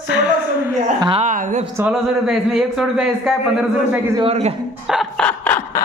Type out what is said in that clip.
1600 रुपया। हाँ 1600 रुपया, इसमें 100 रुपया इसका है, 1500 रुपया किसी और का।